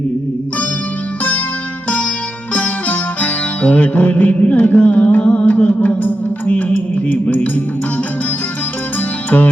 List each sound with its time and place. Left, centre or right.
2.5 s music: left